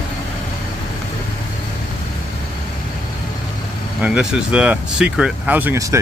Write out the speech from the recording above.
And this is the secret housing estate.